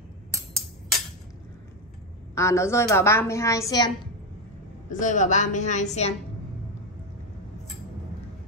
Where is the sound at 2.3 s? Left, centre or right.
Centre.